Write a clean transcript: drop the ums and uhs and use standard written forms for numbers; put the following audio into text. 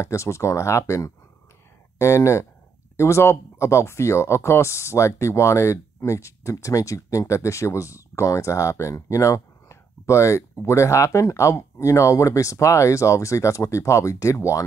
Like this was going to happen. And it was all about fear. Of course, like they wanted to make you think that this shit was going to happen, you know? But would it happen? I wouldn't be surprised. Obviously, that's what they probably did want.